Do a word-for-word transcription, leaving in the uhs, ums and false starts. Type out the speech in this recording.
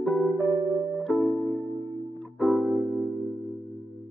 (no speech)